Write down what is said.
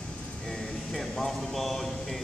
And you can't bounce the ball, you can't.